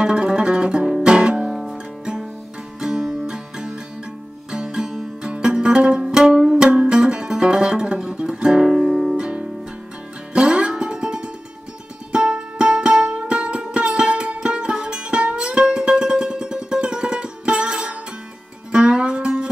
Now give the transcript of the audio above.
(no speech)